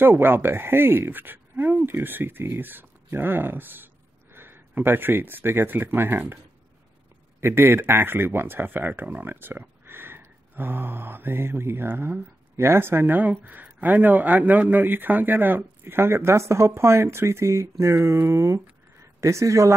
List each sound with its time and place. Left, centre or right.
0.0 s speech: right
15.8 s speech: right